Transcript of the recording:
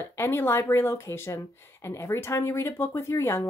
At any library location, and every time you read a book with your young